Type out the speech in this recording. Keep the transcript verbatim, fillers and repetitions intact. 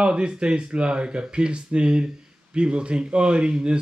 Oh, this tastes like a Pilsner. People think, oh, Ringnes.